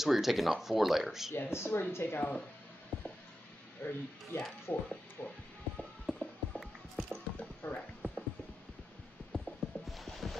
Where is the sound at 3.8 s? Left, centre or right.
Left.